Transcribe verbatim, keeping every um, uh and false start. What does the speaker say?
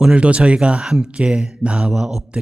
오늘도 저희가 함께 나와 엎드려.